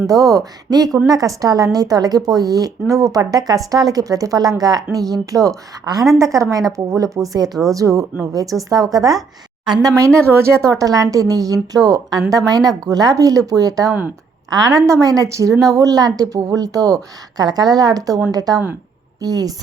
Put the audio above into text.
నీకున్న కష్టాలన్నీ తొలగిపోయి నువ్వు పడ్డ కష్టాలకి ప్రతిఫలంగా నీ ఇంట్లో ఆనందకరమైన పువ్వులు పూసే రోజు నువ్వే చూస్తావు కదా. అందమైన రోజా తోట లాంటి నీ ఇంట్లో అందమైన గులాబీలు పూయటం, ఆనందమైన చిరునవ్వుల్లాంటి పువ్వులతో కలకలలాడుతూ ఉండటం ఈ.